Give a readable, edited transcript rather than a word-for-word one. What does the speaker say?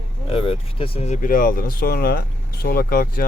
Evet, vitesinizi 1'e aldınız. Sonra sola kalkacağınız.